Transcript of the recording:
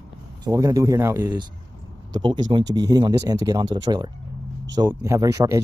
So what we're going to do here now is the bolt is going to be hitting on this end to get onto the trailer. So you have very sharp edge.